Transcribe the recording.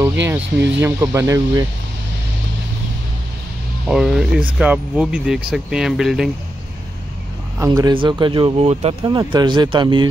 हो गए हैं इस म्यूज़ियम को बने हुए। और इसका आप वो भी देख सकते हैं बिल्डिंग, अंग्रेज़ों का जो वो होता था ना तर्ज़ तामीर।